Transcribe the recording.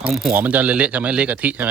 หัวมันจะเละๆใช่ไหมเละกะทิใช่ไหม